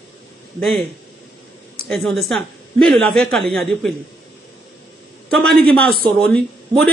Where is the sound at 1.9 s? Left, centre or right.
Centre.